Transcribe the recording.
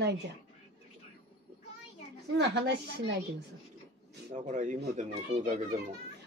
ないじゃん。そんな話しないけどさ。だから今でもそうだけども。